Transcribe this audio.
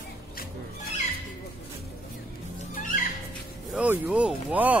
Yo, yo, wow.